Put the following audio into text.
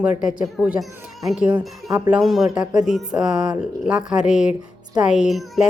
उंबरठ्याच्या पूजा. आणखी आपला उंबरठा कधीच लाखारेड स्टाईल.